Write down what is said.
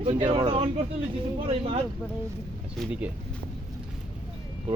ইন্ডিয়ার বর্ডার। আচ্ছা, এদিকে।